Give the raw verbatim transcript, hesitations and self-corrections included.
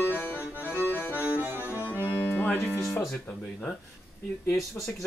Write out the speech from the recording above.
Não é difícil fazer também, né? E, e se você quiser